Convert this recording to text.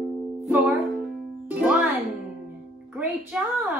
4, 1. Great job!